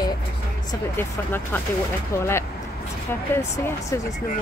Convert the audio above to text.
Something different, and I can't think what they call it. It's peppers, so yes, so there's.